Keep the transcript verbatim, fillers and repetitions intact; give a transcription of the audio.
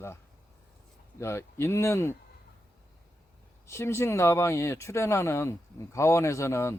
있는 심식나방이 출현하는 가원에서는.